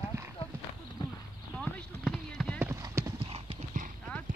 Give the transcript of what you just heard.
Bardzo dobrze, pod górę. Pomyśl, gdzie jedziesz. Tak.